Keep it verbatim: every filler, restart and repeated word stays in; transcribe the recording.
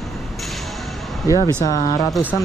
Ya bisa ratusan.